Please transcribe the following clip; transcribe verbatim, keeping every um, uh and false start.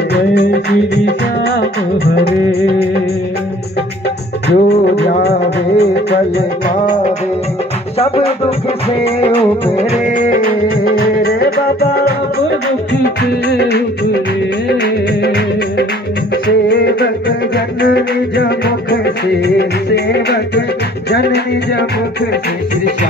जय श्री श्याम हरे। जो ध्यावे फल पावे, सब दुख से उबरे रे बाबा, सब दुख से उबरे। सेवक जन निज मुख से, सेवक जन निज मुख से श्री।